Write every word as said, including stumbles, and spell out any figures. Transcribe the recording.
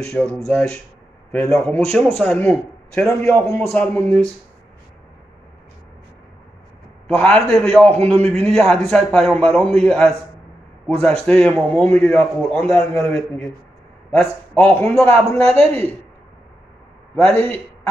یا روزش فعلا. خب مشه مسلمون، چرا می‌گی آخوند مسلمون نیست؟ تو هر دقیقه یه آخوند رو می‌بینی یه حدیث از پیامبران می‌گه، از گذشته اماما می‌گه، یا قرآن در میاره بهت می‌گه. بس آخوند رو قبول نداری، ولی.